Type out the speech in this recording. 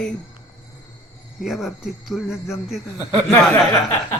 या बाबतीत तुलनेत जमते का?